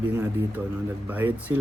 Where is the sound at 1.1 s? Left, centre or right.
Centre.